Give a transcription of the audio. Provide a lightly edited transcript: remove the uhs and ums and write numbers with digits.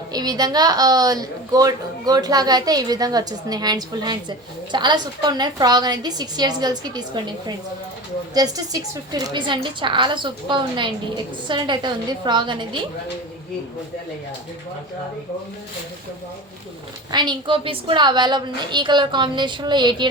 ఈ విధంగా గోట్ లాగా అయితే ఈ విధంగా వచ్చేస్తుంది. Hands, full hands, చాలా సూపర్ ఉన్నాయి. ఫ్రాక్ అనేది 6 ఇయర్స్ గర్ల్స్కి తీసుకోండి friends. Just 650 rupees అండి. చాలా సూపర్ ఉన్నాయండి. ఎక్సలెంట్ అయితే ఉంది ఫ్రాక్ అనేది. అండ్ ఇంకో పీస్ కూడా అవైలబుల్ ఉంది ఈ కలర్ కాంబినేషన్లో 8 ఇయర్స్.